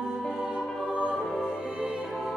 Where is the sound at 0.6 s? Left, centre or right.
Centre.